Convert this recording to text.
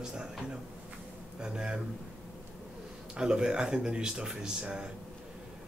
That, you know. And I love it. I think the new stuff is.